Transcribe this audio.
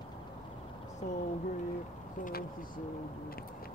Soul Grip, Soul Grip.